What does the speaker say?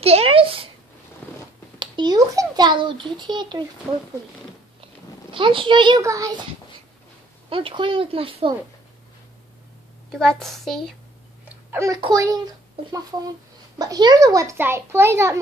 You can download GTA 3 for free. Can't show you guys. I'm recording with my phone. You got to see? I'm recording with my phone. But here's the website, play.